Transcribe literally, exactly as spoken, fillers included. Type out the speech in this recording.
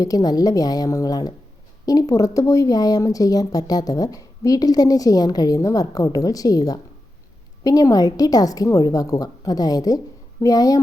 നല്ല വ്യായാമങ്ങളാണ്. ഇനി പുറത്തുപോയി വ്യായാമം ചെയ്യാൻ പറ്റാത്തവർ വീട്ടിൽ തന്നെ ചെയ്യാൻ കഴിയുന്ന വർക്കൗട്ടുകൾ ചെയ്യുക. പിന്നെ മൾട്ടി ടാസ്കിംഗ് ഒഴിവാക്കുക. അതായത് വ്യായാമം.